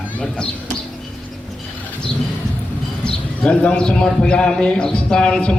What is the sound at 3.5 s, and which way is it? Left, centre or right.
A man's voice, left.